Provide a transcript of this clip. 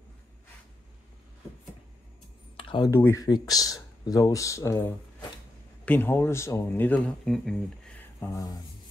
How do we fix those pinholes or needle?